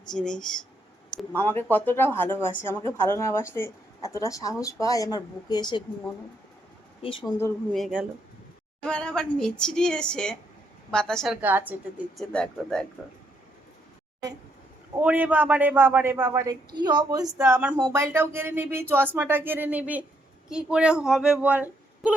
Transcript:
জিনিস। আমাকে কতটা ভালোবাসে, আমাকে ভালো না বাসলে এতটা সাহস পায় আমার বুকে এসে ঘুমানো? কি সুন্দর ঘুমিয়ে গেল। এবার আবার মিছরি এসে বাতাসার গা চেটে দিচ্ছে, দেখো দেখো। ওরে বাবারে বাবারে বাবারে, কি অবস্থা! আমার মোবাইলটাও কেড়ে নিবি, চশমাটা কেড়ে নিবি, কি করে হবে বল?